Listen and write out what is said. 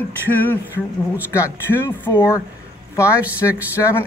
2, 3, it's got 2, 4, 5, 6, 7,